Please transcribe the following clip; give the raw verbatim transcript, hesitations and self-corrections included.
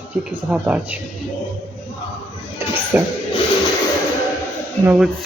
Тільки згадати. Все. Молодці.